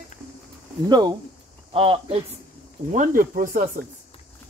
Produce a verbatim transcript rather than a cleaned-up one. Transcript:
No, uh, it's when they process it.